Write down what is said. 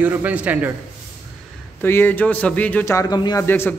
European standard. तो ये जो सभी जो चार कंपनी आप देख सकते।